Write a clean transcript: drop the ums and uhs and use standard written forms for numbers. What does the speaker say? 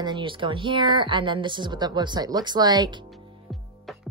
And then you just go in here, and then this is what the website looks like.